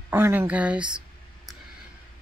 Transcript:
Morning, guys.